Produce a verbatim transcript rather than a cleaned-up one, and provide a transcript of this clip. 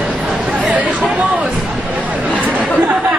זה חומוס!